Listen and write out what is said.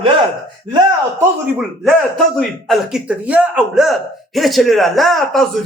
লা তাজরিব আল কিত্তাতি, ইয়া আওলাদ, হে ছেলেরা, লা।